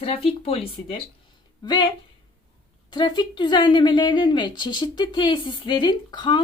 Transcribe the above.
Trafik polisidir ve trafik düzenlemelerinin ve çeşitli tesislerin